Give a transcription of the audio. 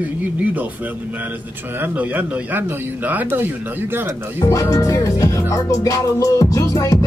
You know Family Matters, the trend. I know you, I know you, I know you know, I know you know. You gotta know. You Wipe tears. Urkel got a little juice, now he